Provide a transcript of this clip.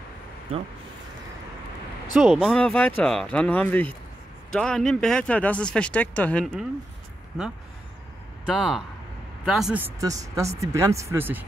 Ja. So, machen wir weiter. Dann haben wir da in dem Behälter, das ist versteckt da hinten. Ne? Da, das ist die Bremsflüssigkeit.